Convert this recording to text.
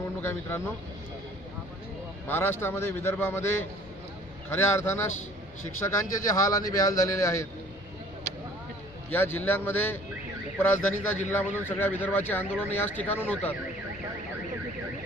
निवडणूक आहे मित्रांनो. महाराष्ट्रामध्ये, विदर्भामध्ये खऱ्या अर्थानं शिक्षकांचे जे हाल आणि बेहाल झालेले आहेत, या जिल्ह्यांमध्ये उपराजधानीचा जिल्हा म्हणून सगळ्या विदर्भाचे आंदोलन याच ठिकाणून होतात.